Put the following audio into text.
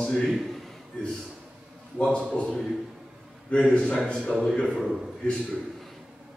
Is one supposed to be greatest Chinese calligrapher of history.